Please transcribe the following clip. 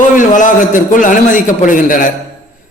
கோவில் வளாகத்திற்குள் அனுமதிக்கப்படுகின்றனர்.